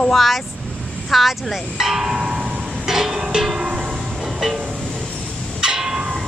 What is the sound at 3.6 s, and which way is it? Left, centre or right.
Music, right.